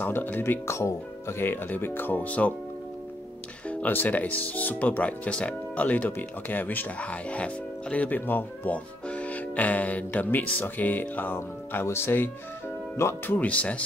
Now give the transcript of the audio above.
Sounded a little bit cold, okay, a little bit cold. So I would say that it's super bright, just that a little bit, okay. I wish that I have a little bit more warm. And the mids, okay, I would say not too recessed.